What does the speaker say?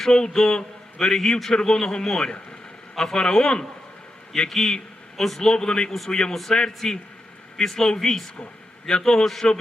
До берегів Червоного моря. А фараон, який озлоблений у своєму серці, післав військо для того, щоб